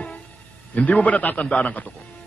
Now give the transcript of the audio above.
Hindi mo ba natatandaan ang katok ko?